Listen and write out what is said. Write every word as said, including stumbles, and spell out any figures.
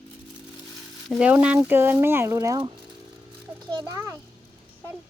เร็วนานเกินไม่อยากดูแล้ว โอเคได้ เป็น